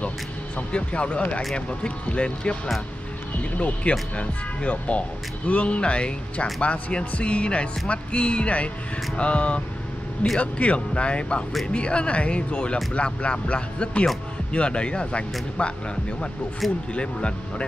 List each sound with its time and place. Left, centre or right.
0.6 s speech: left
16.9 s speech: left